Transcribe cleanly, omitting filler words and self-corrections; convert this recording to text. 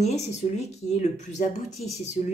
C'est celui qui est le plus abouti, c'est celui